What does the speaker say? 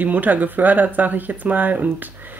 Die Mutter gefördert, sage ich jetzt mal, und